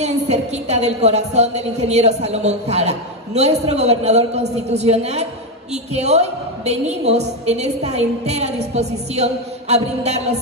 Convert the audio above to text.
Cerquita del corazón del ingeniero Salomón Jara, nuestro gobernador constitucional, y que hoy venimos en esta entera disposición a brindar los